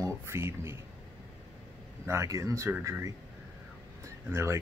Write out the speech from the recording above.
Won't feed me. Not getting surgery. And they're like,